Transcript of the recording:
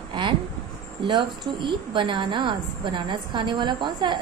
And loves to eat bananas. Bananas खाने वाला कौन सा?